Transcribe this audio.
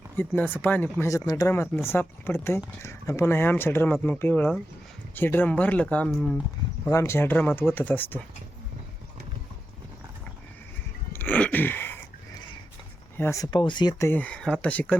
इथनं असं पाणी ह्याच्यातनं ड्रमातनं साफ पडतंय आणि पुन्हा ह्या आमच्या ड्रमात मग पिवळा हे ड्रम भरलं का मग आमच्या ह्या ड्रमात ओतत असतो. हे असं पाऊस येतंय आताशी कमी.